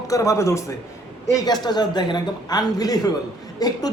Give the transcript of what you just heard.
ভাবে ধরছে। এই ক্যাচটা যা দেখেন, একদম আনবিলিভেবল। একটু।